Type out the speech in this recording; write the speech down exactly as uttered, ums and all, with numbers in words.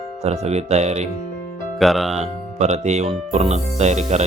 तर सगळी तयारी करा, परत येऊन पूर्ण तयारी करा.